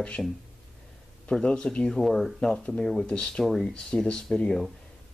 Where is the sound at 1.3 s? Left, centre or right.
Centre.